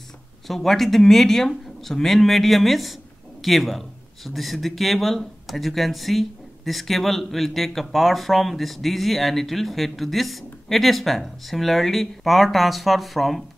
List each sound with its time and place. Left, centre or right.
0.5 s a man's voice: centre